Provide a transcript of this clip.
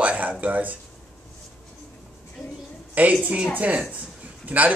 I have, guys? 18 tenths. Can I